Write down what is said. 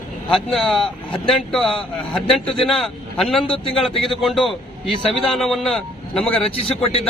18 ದಿನ 11 ತಿಂಗಳ ತೆಗೆದುಕೊಂಡು ಈ ಸಂವಿಧಾನವನ್ನ ನಮಗೆ ರಚಿಸಿಕೊಟ್ಟಿದ್ದಾರೆ.